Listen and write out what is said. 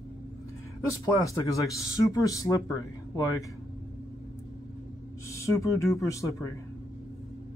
This plastic is like super slippery, like super duper slippery.